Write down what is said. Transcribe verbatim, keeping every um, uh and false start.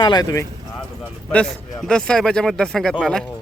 आलाय तुम्ही? दस दस साहेबाच्या मतदारसंघात आलाय.